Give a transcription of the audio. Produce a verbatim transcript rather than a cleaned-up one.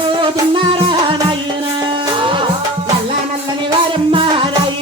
ఉన్నారా నాయనా, నల్ల నల్లని వారమ్మ.